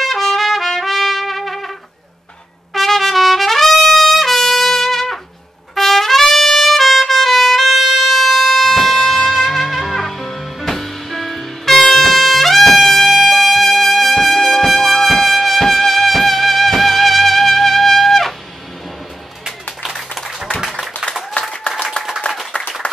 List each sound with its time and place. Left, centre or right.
0.0 s trumpet: centre
2.7 s trumpet: centre
19.8 s applause: centre
21.7 s chopping: left